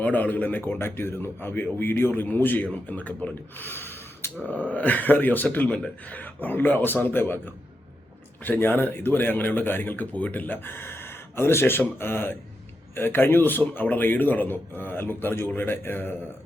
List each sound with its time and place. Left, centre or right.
0.0 s speech: left